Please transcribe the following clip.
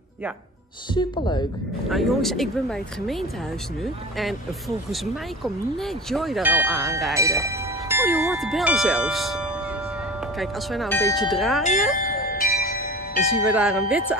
Ja. Superleuk. Nou jongens, ik ben bij het gemeentehuis nu. En volgens mij komt net Joy daar al aanrijden. Oh, je hoort de bel zelfs. Kijk, als wij nou een beetje draaien, dan zien we daar een witte